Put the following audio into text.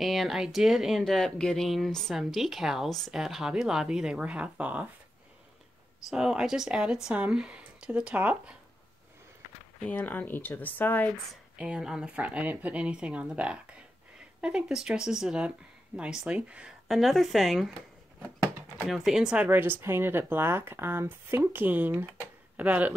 And I did end up getting some decals at Hobby Lobby. They were half off. So I just added some to the top and on each of the sides and on the front. I didn't put anything on the back. I think this dresses it up nicely. Another thing, you know, with the inside where I just painted it black, I'm thinking about at